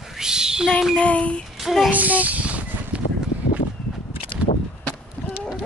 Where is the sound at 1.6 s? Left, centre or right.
Centre.